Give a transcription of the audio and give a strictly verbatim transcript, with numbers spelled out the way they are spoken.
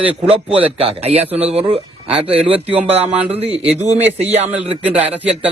குழப்புவதற்காக ஐயா சொன்னது போன்று ஆயிரத்தி தொள்ளாயிரத்தி எழுபத்தி ஒன்பதாம் ஆண்டிலிருந்து எதுவுமே செய்யாமல் இருக்கின்ற அரசியல்.